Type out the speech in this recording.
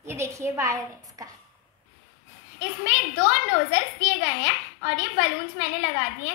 ये देखिए वायर है इसका। इसमें दो नोजल्स दिए गए हैं और ये बलून्स मैंने लगा दिए हैं।